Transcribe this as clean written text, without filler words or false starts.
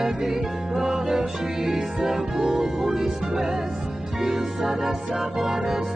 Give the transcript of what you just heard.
ბაღებში ისევ ბულბულის ქვეს, თბილსა და საყვარელს.